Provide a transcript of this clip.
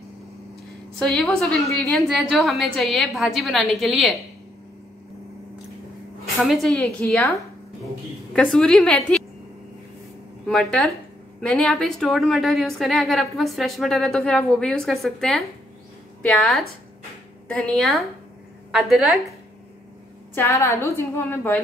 ये वो सब इंग्रेडिएंट्स हैं जो हमें चाहिए भाजी बनाने के लिए। हमें चाहिए घिया, कसूरी मेथी, मटर। मैंने यहाँ पे स्टोर्ड मटर यूज़ करे हैं, अगर आपके पास फ्रेश मटर है तो फिर आप वो भी यूज़ कर सकते हैं। प्याज, धनिया, अदरक, 4 आलू जिनको हमें बॉईल।